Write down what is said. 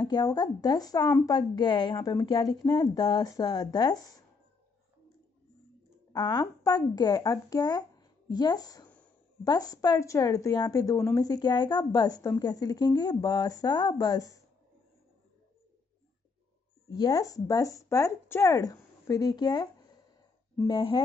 क्या होगा? 10 आम पक गए। यहाँ पे हमें क्या लिखना है? 10 10 आम पक गए। अब क्या है? यस बस पर चढ़, तो यहाँ पे दोनों में से क्या आएगा? बस। तो हम कैसे लिखेंगे? बस बस, यस बस पर चढ़। फिर ये क्या है?